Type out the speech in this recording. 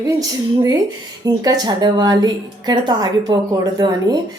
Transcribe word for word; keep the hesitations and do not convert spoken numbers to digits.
అనిపించింది ఇంకా చదవాలి, ఇక్కడతో ఆగిపోకూడదు అని.